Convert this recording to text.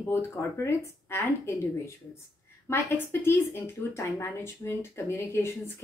Both corporates and individuals. My expertise include time management, communication skills.